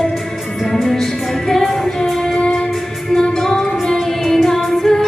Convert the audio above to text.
Zamieszkaj we mnie na dobre i na złe.